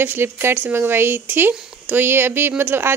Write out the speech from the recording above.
फ्लिपकार्ट से मंगवाई थी। तो ये अभी मतलब आज।